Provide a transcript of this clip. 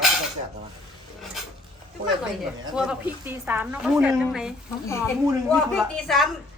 แซ่บนะ หัวบักพริกตี 3เนาะ หมู่หนึ่ง แซ่บจังไหนหอม หมู่หนึ่ง ว่าพี่ตี 3